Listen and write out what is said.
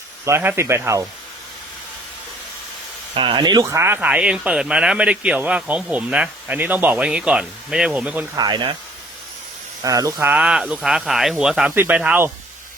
150ใบเทา อันนี้ลูกค้าขายเองเปิดมานะ ไม่ได้เกี่ยวว่าของผมนะ อันนี้ต้องบอกไว้อย่างนี้ก่อน ไม่ใช่ผมเป็นคนขายนะ ลูกค้าขายหัว30ใบเทา